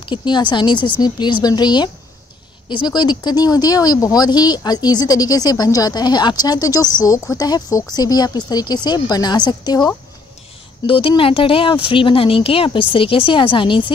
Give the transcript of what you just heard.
कितनी आसानी से इसमें प्लीट्स बन रही है, इसमें कोई दिक्कत नहीं होती है और ये बहुत ही ईजी तरीके से बन जाता है। आप चाहें तो जो फोक होता है फोक से भी आप इस तरीके से बना सकते हो। 2-3 मेथड है आप फ्रिल बनाने के, आप इस तरीके से आसानी से।